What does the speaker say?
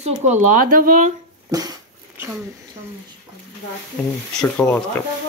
Шоколадова. Шоколадка.